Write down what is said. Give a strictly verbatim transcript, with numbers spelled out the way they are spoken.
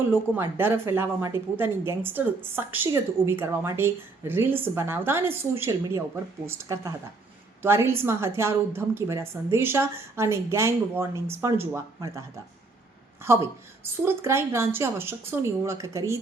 લોકોમાં ડર ફેલાવવા માટે, પોતાની ગેંગસ્ટર શખ્સિયત ઊભી કરવા માટે રીલ્સ બનાવતા અને સોશિયલ મીડિયા ઉપર પોસ્ટ કરતા હતા. તો આ રીલ્સમાં હથિયારો, ધમકીભર્યા સંદેશા અને ગેંગ વોર્નિંગ્સ પણ જોવા મળતા હતા. હવે સુરત ક્રાઇમ બ્રાન્ચે આવા શખ્સોની ઓળખ કરી.